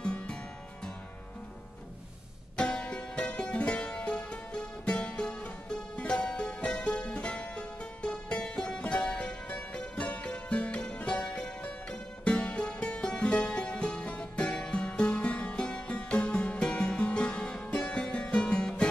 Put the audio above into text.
(no speech)